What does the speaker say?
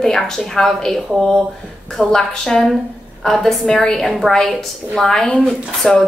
They actually have a whole collection of this Merry and Bright line. So